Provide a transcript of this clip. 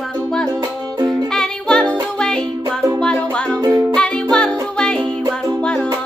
Waddle, waddle. And he waddled away, waddle, waddle, waddle. And he waddled away, waddle, waddle.